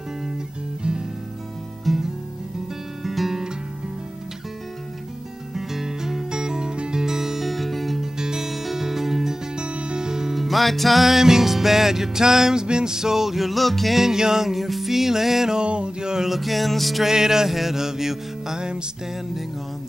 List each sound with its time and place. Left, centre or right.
0.8 s music: right
1.9 s guitar: centre
3.0 s music: centre
5.5 s music: centre
7.4 s music: centre
8.0 s music: centre
9.6 s music: right
10.3 s music: centre
13.9 s music: centre
15.6 s a sound: right
16.3 s music: centre
17.1 s music: centre